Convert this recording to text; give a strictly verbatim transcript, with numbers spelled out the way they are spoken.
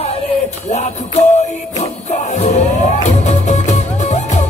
Lakh कोई धमका।